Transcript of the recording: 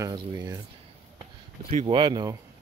Times we in. The people I know.